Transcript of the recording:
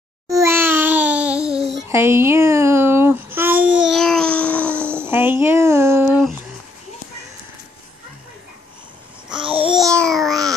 Hey you. Hey you.